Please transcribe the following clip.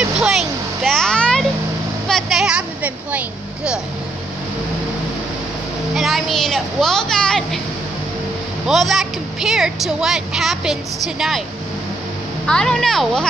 Playing bad, but they haven't been playing good. And I mean, will that compare to what happens tonight? I don't know. We'll